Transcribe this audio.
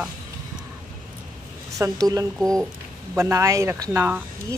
संतुलन को बनाए रखना, ये।